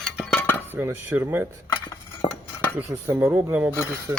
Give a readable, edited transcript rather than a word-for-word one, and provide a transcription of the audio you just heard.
Це у нас чермет. Це щось саморобне, мабуть, це.